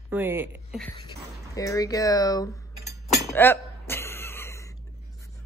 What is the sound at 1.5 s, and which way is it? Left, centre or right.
Speech, centre.